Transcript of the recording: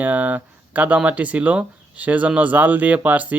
কাদামাটি ছিল, সেজন্য জাল দিয়ে পারছি।